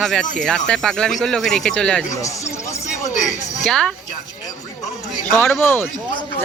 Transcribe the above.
হবে আজকে রাস্তায় পাগলামি করলে ওকে রেখে চলে আসবো। ক্যা শরবত।